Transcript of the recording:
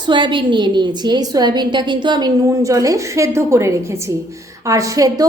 Soybean নিয়ে নিয়েছি। এই সয়াবিনটা কিন্তু আমি নুন জলে সেদ্ধ করে রেখেছি। আর সেদ্ধ